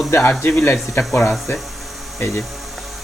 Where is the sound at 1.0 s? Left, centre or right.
Centre.